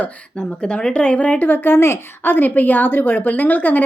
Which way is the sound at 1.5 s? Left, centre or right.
Left.